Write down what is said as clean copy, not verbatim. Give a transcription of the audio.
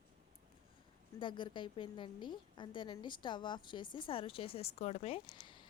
దగ్గరకు అయిపోయిందండి. అంతేనండి, స్టవ్ ఆఫ్ చేసి సర్వ్ చేసేసుకోవడమే.